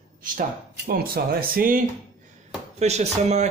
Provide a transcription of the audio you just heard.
Está. Bom pessoal, é assim. Fecha-se a máquina.